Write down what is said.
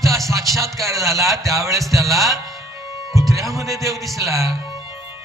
साक्षात्कार झाला त्यावेळेस त्याला कुत्र्यामध्ये देव दिसला.